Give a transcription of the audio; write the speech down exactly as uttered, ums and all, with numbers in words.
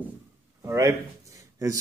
All right. And